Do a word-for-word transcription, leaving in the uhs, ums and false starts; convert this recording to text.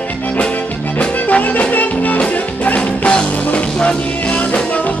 Porque esta noche te estamos soñando.